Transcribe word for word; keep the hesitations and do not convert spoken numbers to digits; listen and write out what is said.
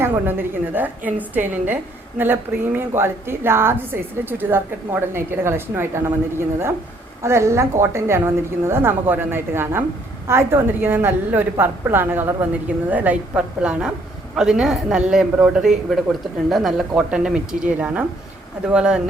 ഞാൻ കൊണ്ടുവന്നിരിക്കുന്നത് എൻസ്റ്റൈലിന്റെ നല്ല premium quality large സൈസിലെ churidar cut model നൈറ്റിയുടെ കളക്ഷനുമായിട്ടാണ് വന്നിരിക്കുന്നത്. അതെല്ലാം കോട്ടന്റെ ആണ് വന്നിരിക്കുന്നത്. നമുക്ക് ഓരോന്നായിട്ട് കാണാം. ആദ്യത്തെ വന്നിരിക്കുന്നത് നല്ലൊരു പർപ്പിളാണ് കളർ വന്നിരിക്കുന്നത്. ലൈറ്റ് പർപ്പിളാണ്. അതിന് നല്ല എംബ്രോയ്ഡറി ഇവിടെ കൊടുത്തിട്ടുണ്ട്. നല്ല കോട്ടന്റെ മെറ്റീരിയലാണ്. അതുപോലെ തന്നെ.